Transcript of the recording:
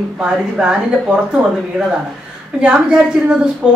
മാരുതി വാനിന്റെ പുറത്ത് വന്ന് വീണതാണ്. അപ്പം ഞാൻ വിചാരിച്ചിരുന്നത്.